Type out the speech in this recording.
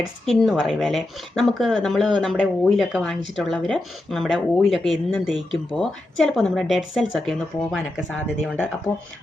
Skin എന്ന് പറയുമല്ലേ, നമ്മൾ നമ്മുടെ ഓയിലൊക്കെ വാങ്ങിച്ചിട്ടുള്ളവർ നമ്മുടെ ഓയിലൊക്കെ എന്നും തേക്കുമ്പോൾ ചിലപ്പോൾ നമ്മുടെ ഡെഡ് സെൽസൊക്കെ ഒന്ന് പോകാനൊക്കെ സാധ്യതയുണ്ട്. അപ്പോൾ